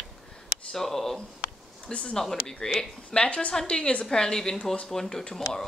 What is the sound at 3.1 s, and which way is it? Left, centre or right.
Speech, left.